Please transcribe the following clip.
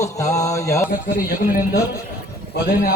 કરી યજ્ઞની અંદર બધાને.